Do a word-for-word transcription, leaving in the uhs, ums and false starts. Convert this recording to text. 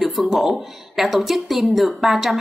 Được phân bổ, đã tổ chức tiêm được ba trăm.